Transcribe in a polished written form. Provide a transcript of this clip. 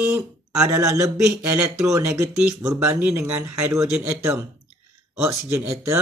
adalah lebih elektronegatif berbanding dengan hidrogen atom. Oksigen atom.